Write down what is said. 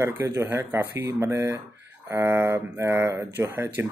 करके जो है काफ़ी माने जो है।